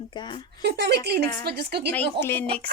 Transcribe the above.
Ka. May Kleenex pa, Diyos ko, May Ginoo. Kleenex.